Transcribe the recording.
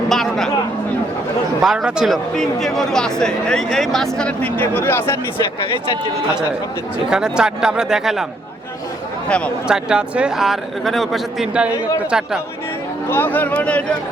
12টা। 12টা ছিল। তিনটে গরু আছে, এই মাঝখানে তিনটে গরু আছে আর নিচে একটা, এই চারটে গরু আছে, সব দিচ্ছি। এখানে চারটা আমরা দেখালাম। হ্যাঁ বাবা। চারটা আছে, আর এখানে ওই পাশে তিনটা, এই একটা চারটা। এটা।